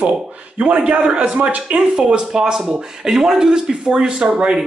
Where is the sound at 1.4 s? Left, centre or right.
Right.